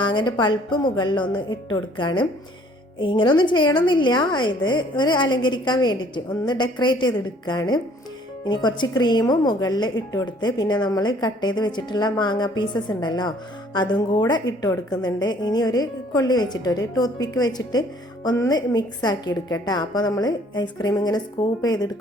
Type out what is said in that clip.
മാങ്ങന്റെ പൾപ്പ് മുകളിലൊന്ന് ഇട്ട് കൊടുക്കുകയാണ്. ഇങ്ങനെയൊന്നും ചെയ്യണമെന്നില്ല, ഇത് ഒരു അലങ്കരിക്കാൻ വേണ്ടിയിട്ട് ഒന്ന് ഡെക്കറേറ്റ് ചെയ്തെടുക്കുകയാണ്. ഇനി കുറച്ച് ക്രീമും മുകളിൽ ഇട്ട് കൊടുത്ത് പിന്നെ നമ്മൾ കട്ട് ചെയ്ത് വെച്ചിട്ടുള്ള മാങ്ങ പീസസ് ഉണ്ടല്ലോ അതും കൂടെ ഇട്ട് കൊടുക്കുന്നുണ്ട്. ഇനി ഒരു കൊള്ളി വെച്ചിട്ട് ഒരു ടൂത്ത് പിക്ക് വെച്ചിട്ട് ഒന്ന് മിക്സ് ആക്കി എടുക്കട്ടോ. അപ്പോൾ നമ്മൾ ഐസ്ക്രീം ഇങ്ങനെ സ്കൂപ്പ് ചെയ്തെടുക്കും.